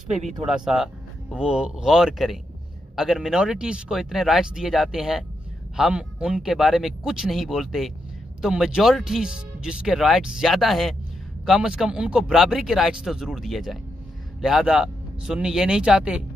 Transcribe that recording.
पे भी थोड़ा सा वो गौर करें। अगर मिनॉरिटीज़ को इतने राइट्स दिए जाते हैं, हम उनके बारे में कुछ नहीं बोलते, तो मेजॉरिटीज़ जिसके राइट्स ज़्यादा हैं, कम से कम उनको बराबरी के राइट्स तो ज़रूर दिए जाएं। लिहाजा सुन्नी ये नहीं चाहते।